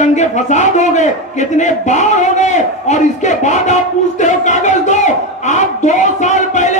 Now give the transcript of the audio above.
दंगे फसाद हो गए, कितने बाढ़ हो गए, और इसके बाद आप पूछते हो कागज दो। आप 2 साल पहले।